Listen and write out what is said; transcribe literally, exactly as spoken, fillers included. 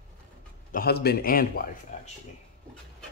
The husband and wife, actually.